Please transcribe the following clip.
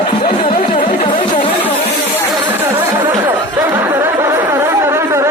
Right.